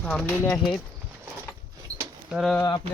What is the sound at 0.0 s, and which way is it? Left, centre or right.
Speech, centre.